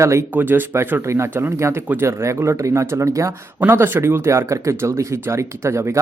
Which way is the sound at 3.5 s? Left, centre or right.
Right.